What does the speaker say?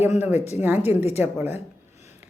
എന്ന് വെച്ച് ഞാൻ ചിന്തിച്ചപ്പോൾ.